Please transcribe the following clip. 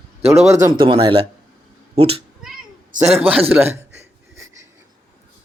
तेवढं बरं जमतं म्हणायला. उठ, सरक बाजूला.